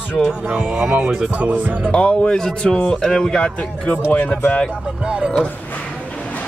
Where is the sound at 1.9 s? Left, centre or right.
Left.